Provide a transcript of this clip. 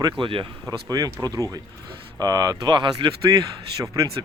Прикладі розповім про другий. Два газліфти, що в принципі.